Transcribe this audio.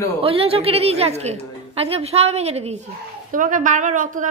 ওই জন্য সব কেটে দিয়েছি আজকে, আজকে সব আমি কেটে দিয়েছি। তোমাকে বারবার রক্ত।